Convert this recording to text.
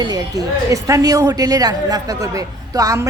আর কি স্থানীয় হোটেলে নাস্তা করবে। তো আমরা।